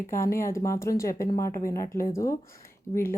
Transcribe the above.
కానీ అది మాత్రం చెప్పిన మాట వినట్లేదు. వీళ్ళు.